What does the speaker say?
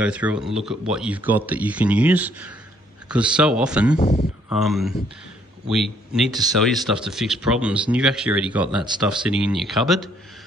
Go through it and look at what you've got that you can use, because so often we need to sell you stuff to fix problems, and you've actually already got that stuff sitting in your cupboard.